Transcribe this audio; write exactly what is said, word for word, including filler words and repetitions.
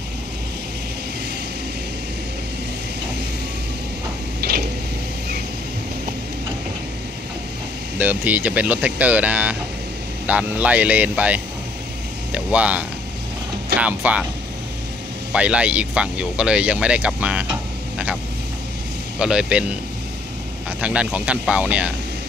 เดิมทีจะเป็นรถแทรกเตอร์นะ ดันไล่เลนไป แต่ว่า ข้ามฟาก ไปไล่อีกฝั่งอยู่ก็เลยยังไม่ได้กลับมานะครับ ก็เลยเป็น ทางด้านของท่านเปาเนี่ย